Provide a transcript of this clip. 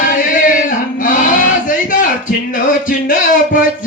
செய்தார் சின்ன சின்ன.